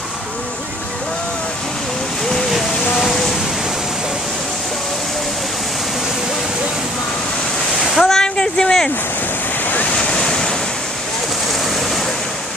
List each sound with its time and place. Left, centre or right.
3.0 s vehicle: centre
7.9 s a sound: centre
9.9 s waves: centre